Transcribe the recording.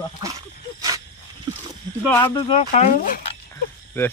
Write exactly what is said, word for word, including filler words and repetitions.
तो आप भी थोड़ा खाओ।